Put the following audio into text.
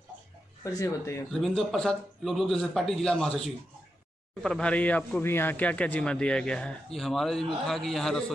परिचय बताइए। रविंद्र प्रसाद, लोक जनशक्ति पार्टी जिला महासचिव। प्रभारी, आपको भी यहाँ क्या क्या जिम्मा दिया गया है? ये हमारे जिम्मे था कि यहाँ रसोई।